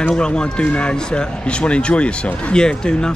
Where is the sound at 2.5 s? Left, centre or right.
Centre.